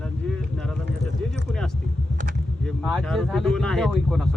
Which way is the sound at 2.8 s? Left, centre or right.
Centre.